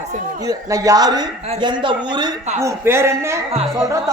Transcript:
இது நான் யாரு, எந்த ஊரு, உன் பேர் என்ன சொல்ற.